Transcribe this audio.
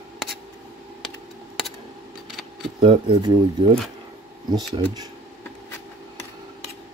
Get that edge really good. This edge.